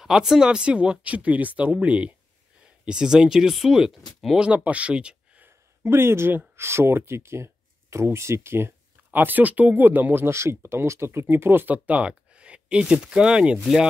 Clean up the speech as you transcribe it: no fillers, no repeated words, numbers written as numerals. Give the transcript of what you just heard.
А цена всего 400 рублей. Если заинтересует, можно пошить бриджи, шортики, трусики. А все что угодно можно шить, потому что тут не просто так. Эти ткани для